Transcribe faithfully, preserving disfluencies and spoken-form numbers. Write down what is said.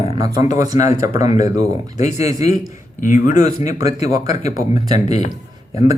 నా సొంత వచనాలు చెప్పడం లేదు. దయచేసి ఈ వీడియోస్ని ప్రతి ఒక్కరికి పంపించండి. ఎందుకంటే.